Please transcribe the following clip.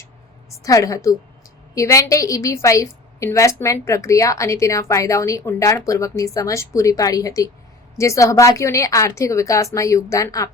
સ્થળ હતું. ઇવેન્ટે EB-5 investment પ્રક્રિયા અને તેના ફાયદાઓની ઊંડાણપૂર્વકની સમજ પૂરી પાડી હતી, જે સહભાગીઓને આર્થિક વિકાસમાં યોગદાન આપે.